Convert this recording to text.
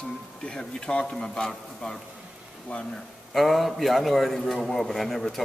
Have you talked to him about Vladimir? Yeah, I know Eddie real well, but I never talked.